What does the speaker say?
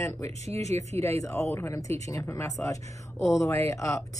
Which is usually a few days old when I'm teaching infant massage, all the way up